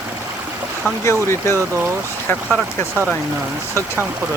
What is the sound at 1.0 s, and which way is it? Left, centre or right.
Speech, left.